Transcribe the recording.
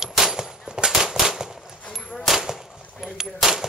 Receiver, or you get a.